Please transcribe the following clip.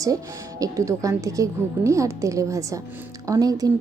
একটু দোকান থেকে ঘুগনি আর তেলে ভাজা। অনেক দিন।